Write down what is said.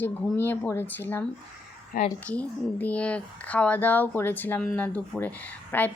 ঘুমিয়ে পড়েছিলাম আর কি, দিয়ে খাওয়া দাওয়াও করেছিলাম না দুপুরে, প্রায়।